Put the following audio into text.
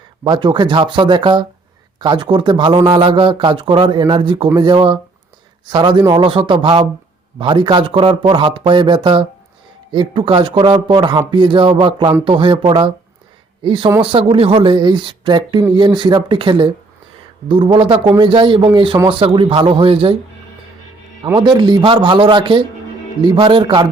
বা চোখে ঝাপসা দেখা, কাজ করতে ভালো না লাগা, কাজ করার এনার্জি কমে যাওয়া, সারাদিন অলসতা ভাব, ভারী কাজ করার পর হাত পায়ে ব্যথা, একটু কাজ করার পর হাঁপিয়ে যাওয়া বা ক্লান্ত হয়ে পড়া, এই সমস্যাগুলি হলে এই প্র্যাকটিন ইএন সিরাপটি খেলে দুর্বলতা কমে যায় এবং এই সমস্যাগুলি ভালো হয়ে যায়। আমাদের লিভার ভালো রাখে, লিভারের কার্য।